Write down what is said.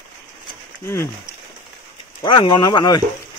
Quá là ngon đó bạn ơi.